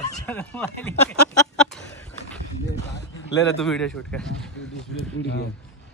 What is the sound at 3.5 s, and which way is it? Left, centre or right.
Speech, centre.